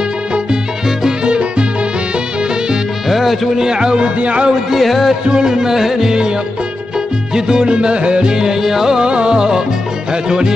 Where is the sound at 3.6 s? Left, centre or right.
Centre.